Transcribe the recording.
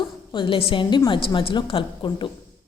వదిలేసేయండి, మధ్య మధ్యలో కలుపుకుంటూ.